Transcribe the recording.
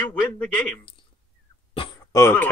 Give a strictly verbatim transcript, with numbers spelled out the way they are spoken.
You win the game. Okay.